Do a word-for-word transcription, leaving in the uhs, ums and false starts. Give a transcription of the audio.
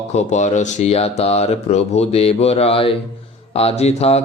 পরশিয়া তার প্রভু দেবরায়, আজি থাক।